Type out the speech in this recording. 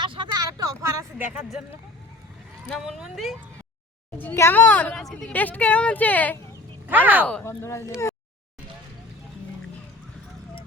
তার সাথে আরেকটা অফার আছে দেখার জন্য না মুনমুনদি? কেমন টেস্ট, কেমন হচ্ছে? খাও।